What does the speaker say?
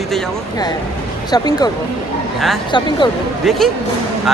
দিতে যাবো। হ্যাঁ, শপিং করবো। হ্যাঁ, শপিং করবো। দেখি।